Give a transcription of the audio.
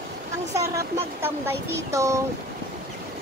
Ang sarap magtambay dito.